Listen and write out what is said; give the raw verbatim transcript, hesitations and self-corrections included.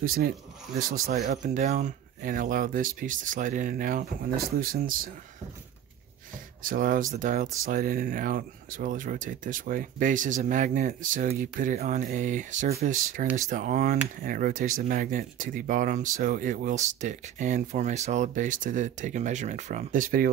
Loosen it, this will slide up and down and allow this piece to slide in and out. When this loosens, this allows the dial to slide in and out as well as rotate this way. Base is a magnet, so you put it on a surface, turn this to on, and it rotates the magnet to the bottom so it will stick and form a solid base to the, take a measurement from. This video